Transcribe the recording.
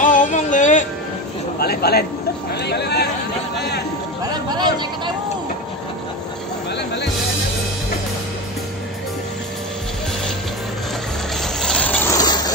Ngomong, Lek. Balen, balen. Balen, balen, 50.000. Balen, balen.